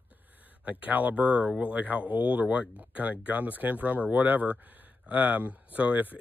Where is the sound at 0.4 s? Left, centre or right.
Right.